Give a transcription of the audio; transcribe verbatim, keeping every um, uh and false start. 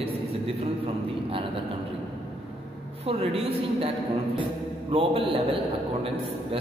Is different from the another country. For reducing that conflict, global level accountants were.